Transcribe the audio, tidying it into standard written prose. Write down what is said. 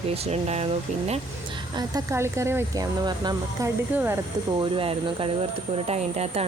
വെച്ചിട്ടുണ്ടായിരുന്നു. പിന്നെ തക്കാളിക്കറി വയ്ക്കാമെന്ന് പറഞ്ഞാൽ അമ്മ കടുക് വറുത്ത് കോരുമായിരുന്നു. കടുക് വറുത്ത് കോരിയിട്ട് അതിന്റെ അകത്താണ്.